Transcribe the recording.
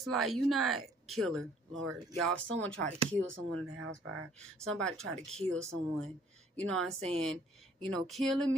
Like, you not killer, Lord. Y'all, someone tried to kill someone in the house fire. Somebody tried to kill someone. You know what I'm saying? You know, killing me.